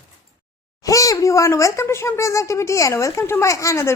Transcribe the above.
Hey everyone, welcome to Sompriya's Activity and welcome to my another